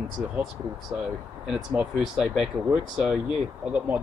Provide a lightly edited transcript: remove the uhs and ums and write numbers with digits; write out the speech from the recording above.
To the hospital, so, and it's my first day back at work, so yeah, I got my